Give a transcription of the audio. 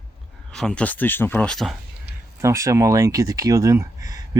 Фантастично просто. Там ще маленький такий один.